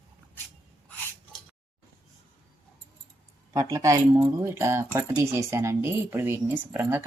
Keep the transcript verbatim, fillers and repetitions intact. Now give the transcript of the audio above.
పొట్లకాయలు మూడు ఇట్లా పొట్టు తీసేసానండి. ఇప్పుడు వీటిని శుభ్రంగా.